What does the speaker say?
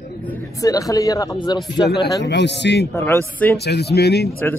سير خلي الرقم 06 خويا حميد. 64 64 89.